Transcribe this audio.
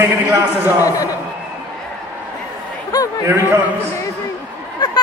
Taking the glasses off. Here he comes.